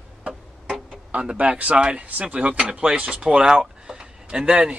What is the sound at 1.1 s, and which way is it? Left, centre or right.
Speech, right.